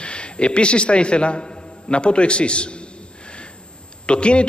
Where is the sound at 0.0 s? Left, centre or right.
Left.